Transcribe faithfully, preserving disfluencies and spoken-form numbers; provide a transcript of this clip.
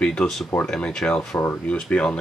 B does support M H L for U S B on the